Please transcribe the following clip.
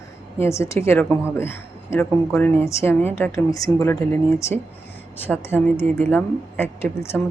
নিয়েছি, ঠিক এরকম হবে, এরকম করে নিয়েছি আমি। এটা একটা মিক্সিং বলে ঢেলে নিয়েছি। সাথে আমি দিয়ে দিলাম 1 টেবিল চামচ।